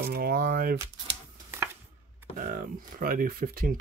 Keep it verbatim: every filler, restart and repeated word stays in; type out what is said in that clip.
Alive. Um, probably do fifteen.